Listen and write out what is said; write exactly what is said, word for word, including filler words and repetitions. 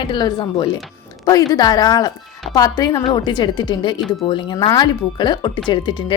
ആയിട്ടുള്ള ഒരു സംഭവമല്ലേ. അപ്പോൾ ഇത് ധാരാളം. അപ്പോൾ അത്രയും നമ്മൾ ഒട്ടിച്ചെടുത്തിട്ടുണ്ട്. ഇതുപോലെ ഇങ്ങനെ നാല് പൂക്കൾ ഒട്ടിച്ചെടുത്തിട്ടുണ്ട്.